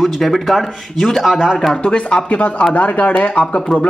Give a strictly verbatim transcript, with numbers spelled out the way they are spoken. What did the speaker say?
Use debit card, use Aadhaar card. तो guys आपके पास आधार card है, आपका प्रॉब्लम।